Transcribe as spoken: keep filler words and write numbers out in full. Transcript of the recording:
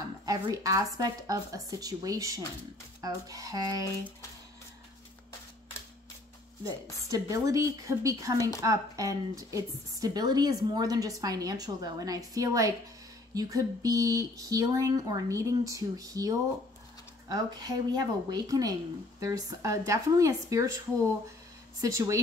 Every aspect of a situation, okay? The stability could be coming up, and its stability is more than just financial though. And I feel like you could be healing or needing to heal. Okay, we have awakening. There's uh, definitely a spiritual situation.